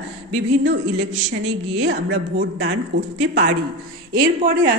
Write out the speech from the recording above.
বিভিন্ন ইলেকশানে গিয়ে আমরা ভোট দান করতে পারি। এরপরে।